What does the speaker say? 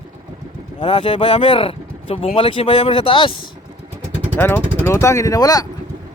Yan na si Bay Amir. So bumalik si Bay Amir sa taas. Yan o, lutang, hindi na wala.